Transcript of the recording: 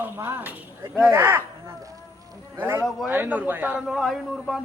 விலை போய் 500 ரூபாயா? 500 ரூபாய்.